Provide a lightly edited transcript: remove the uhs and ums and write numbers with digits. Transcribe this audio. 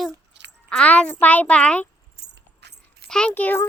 आज bye bye, thank you.